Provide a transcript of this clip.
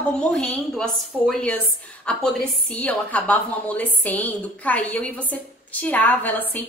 Morrendo, as folhas apodreciam, acabavam amolecendo, caíam e você tirava elas sem.